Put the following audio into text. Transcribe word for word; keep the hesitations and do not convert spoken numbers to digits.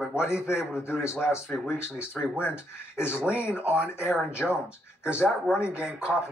But what he's been able to do these last three weeks and these three wins is lean on Aaron Jones, because that running game.